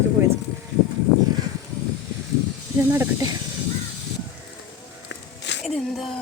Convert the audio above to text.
പോയത്. ഞാൻ നടക്കട്ടെ. ഇതെന്താ?